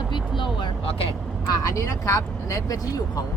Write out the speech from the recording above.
A bit lower. โอเค อ่ะ อันนี้นะครับเน้นเป็นที่อยู่ของ